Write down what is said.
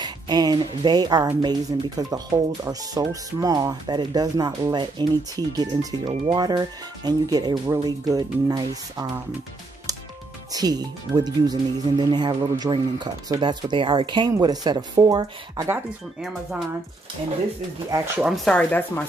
And they are amazing because the holes are so small that it does not let any tea get into your water, and you get a really good, nice tea with using these. And then they have little draining cups. So that's what they are. It came with a set of 4. I got these from Amazon, and this is the actual, I'm sorry, that's my